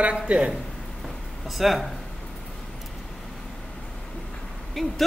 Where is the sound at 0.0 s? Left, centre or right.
Right.